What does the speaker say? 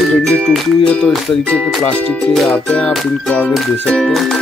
डंडी टूटी हुई है तो इस तरीके के प्लास्टिक के आते हैं, आप इनको आगे दे सकते हैं।